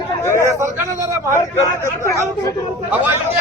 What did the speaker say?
सरकार जरा.